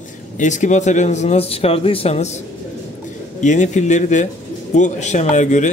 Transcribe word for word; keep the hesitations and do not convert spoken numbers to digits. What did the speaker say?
Eski bataryanızı nasıl çıkardıysanız yeni pilleri de bu şemaya göre.